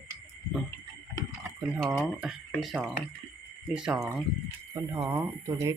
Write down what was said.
คนท้องอ่ะB2 B2คนท้องตัวเล็ก